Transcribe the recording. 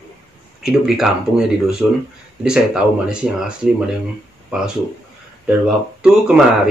Hidup di kampung ya, di dusun. Jadi saya tahu mana sih yang asli, mana yang palsu. Dan waktu kemarin